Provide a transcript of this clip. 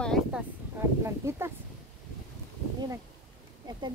A estas plantitas. Miren, este es